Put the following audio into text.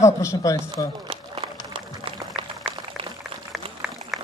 Proszę Państwa.